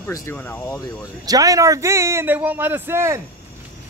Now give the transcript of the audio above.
Cooper's doing all the orders. Giant RV, and they won't let us in.